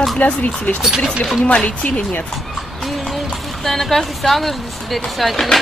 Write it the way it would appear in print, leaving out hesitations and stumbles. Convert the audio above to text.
Для зрителей, чтобы зрители понимали, идти или нет. Ну, тут, наверное, каждый сам должен для себя решать. Но